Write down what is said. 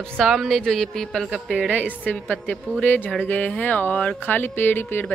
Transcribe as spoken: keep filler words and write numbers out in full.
अब सामने जो ये पीपल का पेड़ है, इससे भी पत्ते पूरे झड़ गए हैं और खाली पेड़ ही पेड़।